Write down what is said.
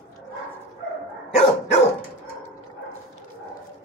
(no speech)